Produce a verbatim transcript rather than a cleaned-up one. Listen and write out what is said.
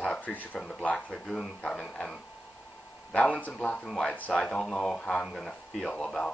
Have Creature from the Black Lagoon coming, and that one's in black and white, so I don't know how I'm gonna feel about.